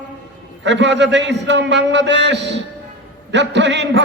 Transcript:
হেফাজতে ইসলাম বাংলাদেশ দ্ব্যর্থহীন।